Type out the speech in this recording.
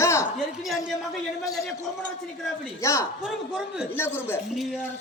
ஏற்கனவே அந்த மகன் என்ன மேல நிறைய குறும்பனை வச்சு நிக்கிறாப்படி. குறும்பு குறும்பு. என்ன குறும்பு? நீ வேற.